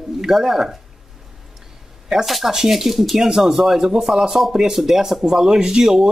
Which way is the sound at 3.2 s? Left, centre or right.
Centre.